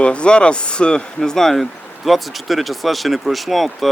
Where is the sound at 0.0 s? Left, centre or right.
Left.